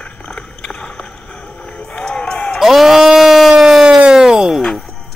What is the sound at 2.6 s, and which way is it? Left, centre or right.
Bleat, centre.